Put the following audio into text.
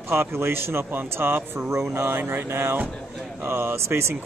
Population up on top for row 9 right now. Spacing.